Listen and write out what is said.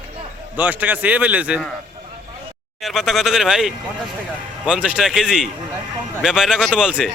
10 টাকা চেয়ে ফেলেছেন। পাতা কত করে ভাই? 50 টাকা কেজি। ব্যাপারীরা কত বলছে?